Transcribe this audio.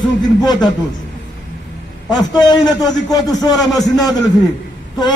Την πότα τους. Αυτό είναι το δικό τους όραμα, συνάδελφοι. Το